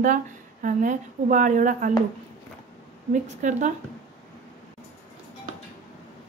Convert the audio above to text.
अने उबालियोड़ा आलू मिक्स कर दां।